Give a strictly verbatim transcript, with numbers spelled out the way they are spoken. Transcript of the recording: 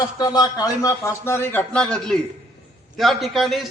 महाराष्ट्राला काळीमा फासणारी घटना घडली. त्या ठिकाणी.